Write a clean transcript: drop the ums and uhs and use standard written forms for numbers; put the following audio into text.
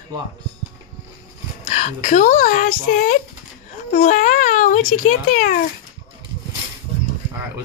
Blocks. Cool, Ashton. Wow, what'd you get there? All right.